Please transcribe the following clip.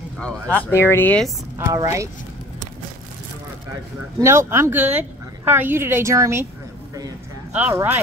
Oh, there it is. All right. You want a bag for that too? Nope, I'm good. Okay. How are you today, Jeremy? I am fantastic. All right.